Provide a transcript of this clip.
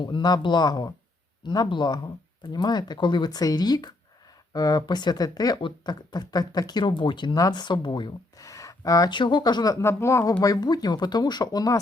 На благо. На благо. Понімаєте? Коли ви цей рік посвятите от такій роботі над собою. А чого кажу на благо в майбутньому? Тому що у нас.